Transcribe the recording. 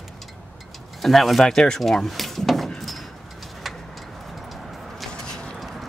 And that one back there's warm.